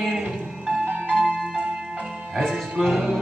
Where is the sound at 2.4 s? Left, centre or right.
Centre.